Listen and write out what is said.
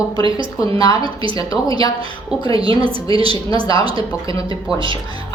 Прихистку навіть після того, як українець вирішить назавжди покинути Польщу.